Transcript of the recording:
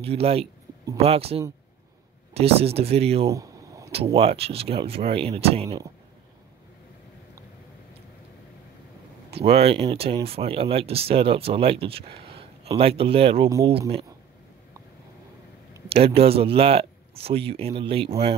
You like boxing, this is the video to watch. It's got very entertaining. Very entertaining fight. I like the setups. I like the lateral movement. That does a lot for you in the late round.